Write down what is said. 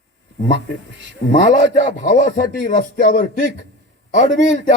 मालाच्या भावासाठी रस्त्यावर टीक अडवील त्या.